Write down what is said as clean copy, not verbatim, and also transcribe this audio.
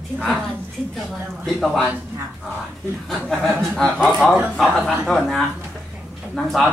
ทิศตะวัน ทิศตะวัน ขอประทานโทษนะ นางสาว